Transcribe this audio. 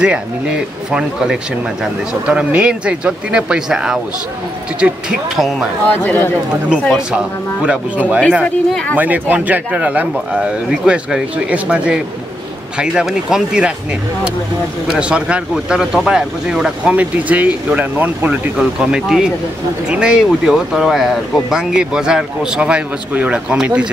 चाहिँ हामीले फन्ड कलेक्सनमा जाँदैछौँ, तर मेन चाहिँ जति नै पैसा आओस् त्यो चाहिँ ठिक ठाउँमा पुग्नुपर्छ। कुरा बुझ्नु भएन? मैले कन्ट्र्याक्टरहरूलाई पनि रिक्वेस्ट गरेको छु, यसमा चाहिँ फाइदा पनि कम्ती राख्ने कुरा सरकारको, तर तपाईँहरूको चाहिँ एउटा कमिटी चाहिँ एउटा non political committee जुनै उ त्यो हो, तपाईँहरूको बाङ्गे बजारको सर्भाइभर्सको एउटा कमिटी चाहिँ।